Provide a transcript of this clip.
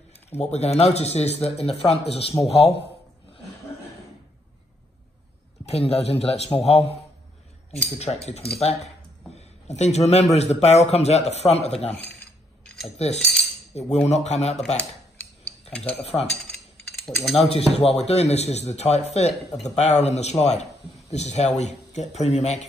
And what we're going to notice is that in the front there's a small hole. The pin goes into that small hole and it's retracted from the back. And the thing to remember is the barrel comes out the front of the gun, like this. It will not come out the back. It comes out the front. What you'll notice is while we're doing this is the tight fit of the barrel and the slide. This is how we get premium accuracy.